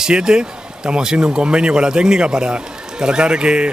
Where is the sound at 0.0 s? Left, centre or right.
Centre.